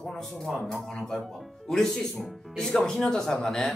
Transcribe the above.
このソファーなかなかやっぱ嬉しいですもん。でしかも日向さんがね、